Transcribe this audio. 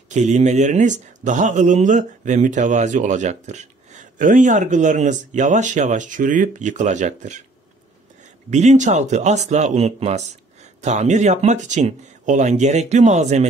Kelimeleriniz daha ılımlı ve mütevazi olacaktır. Ön yargılarınız yavaş yavaş çürüyüp yıkılacaktır. Bilinçaltı asla unutmaz. Tamir yapmak için olan gerekli malzeme.